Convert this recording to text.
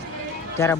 ત્યારે.